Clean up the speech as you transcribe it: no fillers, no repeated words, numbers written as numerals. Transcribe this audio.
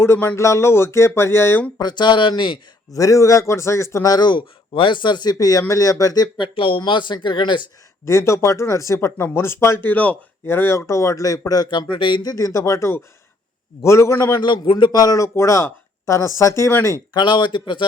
3 మండలాల్లో ఒకే పర్యాయం ప్రచారాన్ని విరివిగా కొనసాగిస్తున్నారు వైఎస్ఆర్సీపీ ఎమ్మెల్యే అభ్యర్థి పెట్ల ఉమాశంకర్ గణేష్. దీంతోపాటు నర్సీపట్నం మున్సిపాలిటీలో 21వ వార్డులో ఇప్పుడే కంప్లీట్ అయ్యింది. దీంతోపాటు గొలుగొండ మండలం గుండుపాలలో కూడా తన సతీమణి కళావతి ప్రచారం.